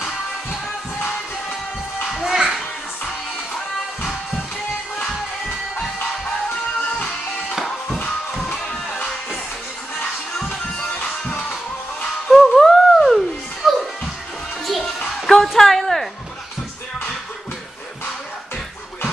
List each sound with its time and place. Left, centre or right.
2.0 s music: centre
2.3 s music: centre
4.0 s music: centre
7.4 s music: centre
10.8 s music: left
12.3 s music: centre
14.7 s music: centre